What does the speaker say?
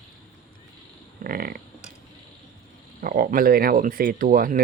เอาออกมาเลยนะครับผม4ตัว